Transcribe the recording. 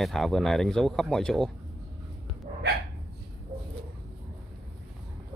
Thả vườn này đánh dấu khắp mọi chỗ.